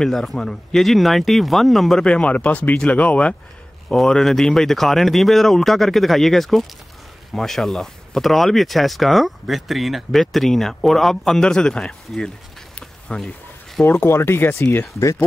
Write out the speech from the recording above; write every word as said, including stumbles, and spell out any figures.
ये जी इक्यानवे नंबर पे हमारे पास बीज लगा हुआ है और नदीम भाई दिखा रहे हैं। नदीम भाई ज़रा उल्टा करके दिखाइएगा इसको। माशाल्लाह पतराल भी अच्छा है इसका, हाँ? बेहतरीन है, बेहतरीन है। और अब अंदर से दिखाएं। ये ले। हाँ जी, पोड़ क्वालिटी कैसी है?